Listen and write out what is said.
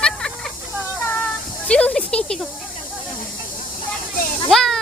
주시고. 와.